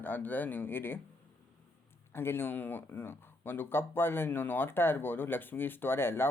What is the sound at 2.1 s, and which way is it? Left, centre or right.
Speech, left.